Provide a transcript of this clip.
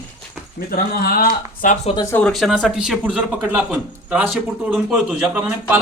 मित्रांनो, हा साप स्वतः संरक्षणासाठी शेपूट जर पकडला आपण तर हा शेपूट तोडून पळतो. ज्याप्रमाणे पाल.